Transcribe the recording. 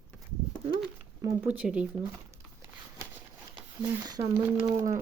Ну, мабуть, рівно. Наша минуле.